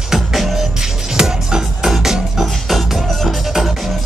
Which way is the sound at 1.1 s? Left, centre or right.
Centre.